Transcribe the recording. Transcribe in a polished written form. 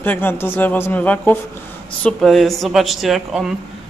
Impregnat do zlewozmywaków. Super jest, zobaczcie jak on.